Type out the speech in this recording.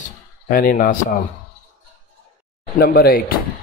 and in Assam. Number 8.